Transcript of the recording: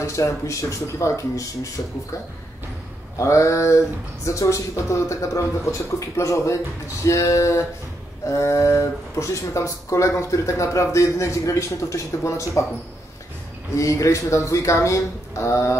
Chciałem pójść w sztuki walki niż w siatkówkę. Ale zaczęło się chyba to tak naprawdę od siatkówki plażowej, gdzie poszliśmy tam z kolegą, który tak naprawdę jedyne gdzie graliśmy to wcześniej to było na trzepaku. I graliśmy tam dwójkami, a